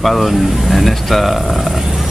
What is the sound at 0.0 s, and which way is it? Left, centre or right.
Speech, centre.